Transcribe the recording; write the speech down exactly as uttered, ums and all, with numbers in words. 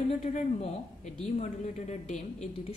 মডুলেটরের মো, ডিমডুলেটরের Dame, এই দুটি।